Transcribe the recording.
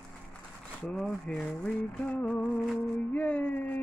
So here we go. Yay!